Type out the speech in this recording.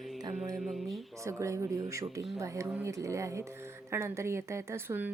त्यामुळे मग मी सगळे व्हिडिओ शूटिंग बाहेरून घेतलेले आहेत. त्यानंतर येता येता.